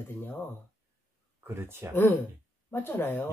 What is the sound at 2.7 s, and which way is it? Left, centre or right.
Speech, left.